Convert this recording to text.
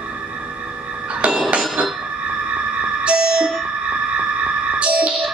(no speech)